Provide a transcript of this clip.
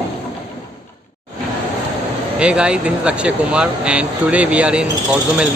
Hey guys, this is Akshay Kumar and today we are in Cozumel,